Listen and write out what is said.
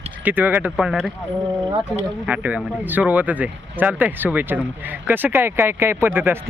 किती वेळ गटात पळणार आहे? आठव्यामध्ये. सुरुवातच आहे. चालतंय, शुभेच्छा तुम्हाला. कसं काय काय काय पद्धत असते?